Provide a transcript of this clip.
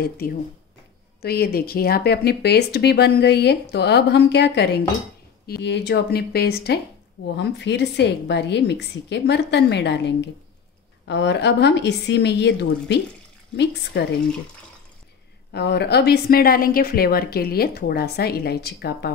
देती हूँ। तो ये देखिए यहाँ पे अपनी पेस्ट भी बन गई है। तो अब हम क्या करेंगे, ये जो अपनी पेस्ट है वो हम फिर से एक बार ये मिक्सी के बर्तन में डालेंगे और अब हम इसी में ये दूध भी मिक्स करेंगे। और अब इसमें डालेंगे फ्लेवर के लिए थोड़ा सा इलायची का पाउडर।